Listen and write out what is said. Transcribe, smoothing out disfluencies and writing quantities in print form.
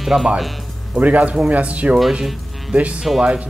trabalho. Obrigado por me assistir hoje, deixe seu like.